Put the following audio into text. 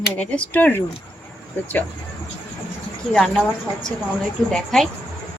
হয়ে গেছে store room. তো চল, কি রান্না বান্না হচ্ছে তোমাদের একটু দেখাই।